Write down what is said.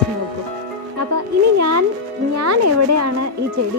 നോക്കൂ. അപ്പോൾ ഇനി ഞാൻ എവിടെയാണ് ഈ ചെടി